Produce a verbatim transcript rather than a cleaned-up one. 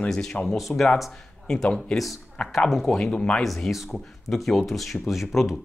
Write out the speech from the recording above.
Não existe almoço grátis, então eles acabam correndo mais risco do que outros tipos de produto.